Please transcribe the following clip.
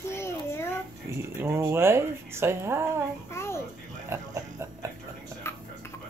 You want to wave? Say hi. Hi.